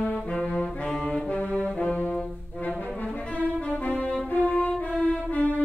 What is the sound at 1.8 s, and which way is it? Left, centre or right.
Brass instrument, left.